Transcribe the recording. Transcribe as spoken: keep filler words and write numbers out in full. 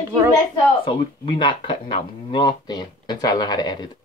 If you mess up. So we, we not cutting out nothing until I learn how to edit.